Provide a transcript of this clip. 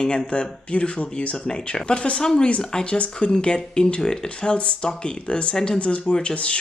And the beautiful views of nature. But for some reason, I just couldn't get into it. It felt stocky. The sentences were just